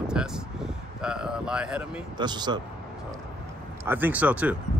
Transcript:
Tests that lie ahead of me. That's what's up. So. I think so too.